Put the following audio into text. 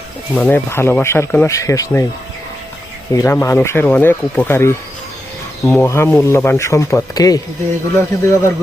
মানে ভালোবাসার কোনো শেষ নেই। এরা মানুষের অনেক উপকারী, মহামূল্যবান সম্পদ। কে কিন্তু এগুলো কিন্তু আবার।